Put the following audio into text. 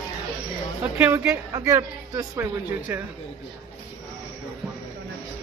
Okay, I'll get up this way with you too.